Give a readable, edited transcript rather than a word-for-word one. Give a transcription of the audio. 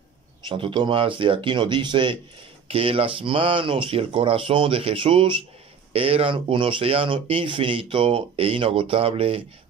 Santo Tomás de Aquino dice que las manos y el corazón de Jesús eran un océano infinito e inagotable.